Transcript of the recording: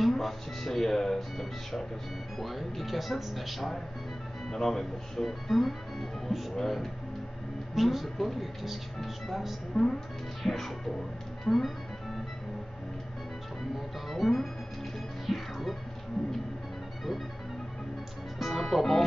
Penses-tu que c'était aussi cher que ça? Ouais, les cassettes, c'était cher. Non, non, mais pour ça. Oh, Ouais. Je sais pas, qu'est-ce qu'il faut que tu fasses, là. Ben, je sais pas. Tu remontes en haut. Hop. Hop. Ça sent pas bon.